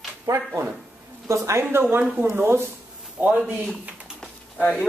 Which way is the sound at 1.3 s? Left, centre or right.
Right.